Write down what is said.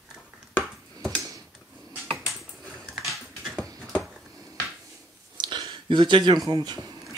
И затягиваем хомут.